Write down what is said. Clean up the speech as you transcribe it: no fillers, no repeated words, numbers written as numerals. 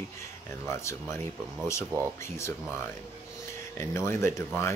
and lots of money, but most of all, peace of mind. And knowing that divine